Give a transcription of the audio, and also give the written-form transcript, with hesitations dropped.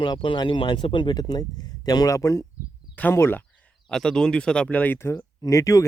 आपण आणि माणसं पण भेटत नाहीत, त्यामुळं आपण थांबवला. आता 2 दिवसात आपल्याला इथं नेटिव्ह.